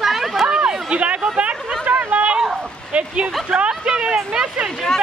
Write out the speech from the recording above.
You got to go back to the start line. If you've dropped it and it misses, you're